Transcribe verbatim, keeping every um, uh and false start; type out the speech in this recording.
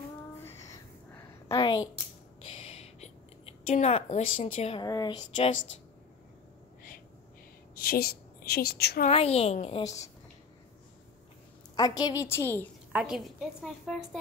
Alright. Do not listen to her. Just she's she's trying. It's, I give you teeth. I give you. It's my first day.